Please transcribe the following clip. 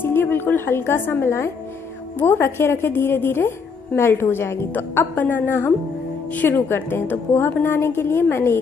इसीलिए बिल्कुल हल्का सा मिलाएं, वो रखे रखे धीरे धीरे मेल्ट हो जाएगी। तो अब बनाना हम शुरू करते हैं। तो पोहा बनाने के लिए मैंने